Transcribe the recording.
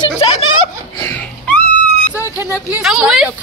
Channel. So can I please I'm with.